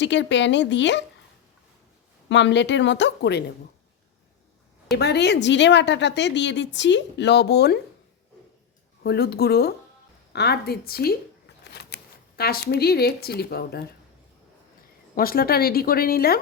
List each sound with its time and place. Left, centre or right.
0.0 s a woman's voice: left
2.3 s a woman's voice: left
4.9 s a woman's voice: left
9.0 s speech: left
10.3 s shuffling cards: left
12.4 s speech: left
15.1 s speech: left